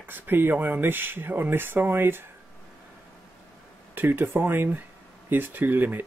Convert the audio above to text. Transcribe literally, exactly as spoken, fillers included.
P I on this, on this side. To define is to limit.